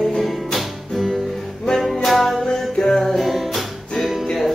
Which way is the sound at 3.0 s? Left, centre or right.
Centre.